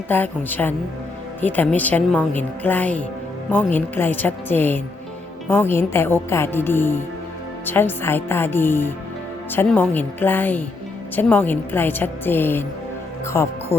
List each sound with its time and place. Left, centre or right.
0.1 s a woman's voice: centre